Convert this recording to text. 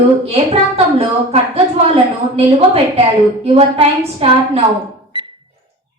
ఏ ప్రాంతంలో ఖడ్గజ్వాలను నిలువబెట్టాడు? Your time start now.